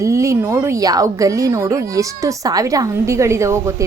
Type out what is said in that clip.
ಎಲ್ಲಿ ನೋಡು, ಯಾವ ಗಲ್ಲಿ ನೋಡು, ಎಷ್ಟು ಸಾವಿರ ಅಂಗಡಿಗಳಿದಾವೋ ಗೊತ್ತಿಲ್ಲ.